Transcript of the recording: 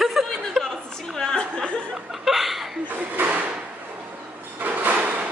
찍고 있는 줄 알았어, 친구야.